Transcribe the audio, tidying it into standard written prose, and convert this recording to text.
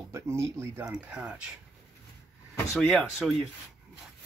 But neatly done patch. So yeah, so you